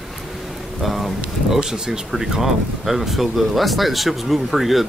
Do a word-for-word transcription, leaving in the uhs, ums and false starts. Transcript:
Um, the ocean seems pretty calm. I haven't felt the last night the ship was moving pretty good.